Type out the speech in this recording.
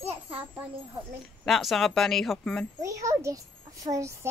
That's our bunny Hopman. That's our bunny Hopman. We hold this for a